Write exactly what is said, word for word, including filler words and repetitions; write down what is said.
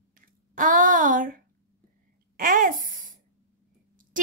R, S.